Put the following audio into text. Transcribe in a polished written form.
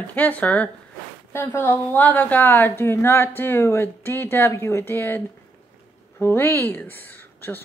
Kiss her, then for the love of God, do not do what DW did. Please, just